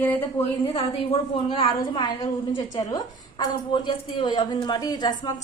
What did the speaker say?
అయితే పోయింది. తర్వాత ఇవి కూడా పోను కానీ ఆ రోజు మా ఆయన గారు ఊరి నుంచి వచ్చారు. అతను ఫోన్ చేస్తే అవిందన్నమాట. ఈ డ్రెస్ మాత్రం.